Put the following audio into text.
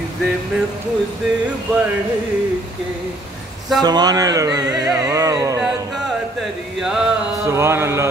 में खुद बढ़ के समाने लगा दरिया। वाह वाह। लगा दरिया। सुभान अल्लाह।